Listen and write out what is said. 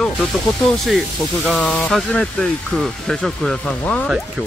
ちょっと今年僕が初めて行く定食屋さんは、はい、今日。